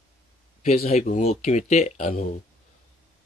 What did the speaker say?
ペース配分を決めて、